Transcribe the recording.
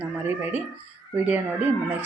ಮರಿಬೇಡಿ. ವಿಡಿಯೋ ನೋಡಿ. ನೆಕ್ಸ್ಟ್.